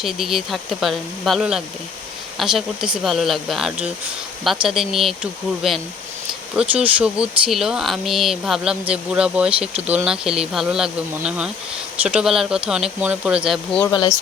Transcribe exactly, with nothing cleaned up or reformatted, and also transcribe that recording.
এদিকে থাকতে পারেন, ভালো লাগবে, আশা করতেছি ভালো লাগবে। আর বাচ্চাদের নিয়ে একটু ঘুরবেন। প্রচুর সবুজ ছিল, আমি ভাবলাম যে বুড়া বয়সে একটু দোলনা খেলি, ভালো লাগবে মনে হয়। ছোটোবেলার কথা অনেক মনে পড়ে যায়। ভোরবেলায়।